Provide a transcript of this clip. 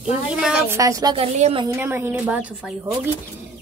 इनकी मैं फैसला कर लिया, महीने महीने बाद सफाई होगी।